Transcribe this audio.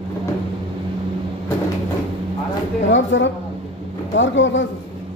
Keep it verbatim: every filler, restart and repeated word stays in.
आराम से आराम। तार को हटा।